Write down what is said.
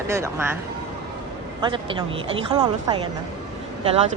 เดินออกมา ก็จะเป็นตรงนี้ อันนี้เขารอรถไฟกันนะ เดี๋ยวเราจะ